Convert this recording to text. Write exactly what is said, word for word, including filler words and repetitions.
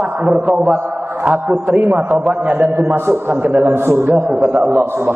Bertobat, aku terima tobatnya dan kumasukkan ke dalam surgaku, kata Allah Subhanahu.